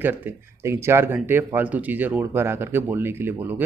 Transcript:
करते, लेकिन 4 घंटे फालतू चीज़ें रोड पर आकर के बोलने के लिए बोलोगे।